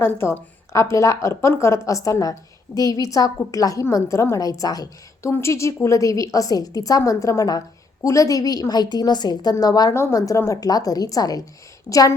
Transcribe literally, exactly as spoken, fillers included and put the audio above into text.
आपल्याला अर्पण करत असताना देवीचा कुठलाही मंत्र म्हणायचा आहे. तुमची जी कुलदेवी असेल तिचा मंत्र म्हणा. कुलदेवी माहिती नसेल तर नवार्णव मंत्र म्हटला तरी चालेल. ज्यांना.